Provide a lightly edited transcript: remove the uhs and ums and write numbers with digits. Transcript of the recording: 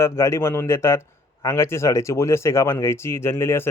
गाडी बनवून देतात. अंगाची साड्याची बोली असते गाभान गायची, जनलेली असेल.